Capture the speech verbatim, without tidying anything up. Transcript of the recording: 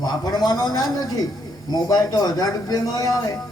વાપરવાનો ના નથી. મોબાઈલ તો હજાર રૂપિયાનો આવે.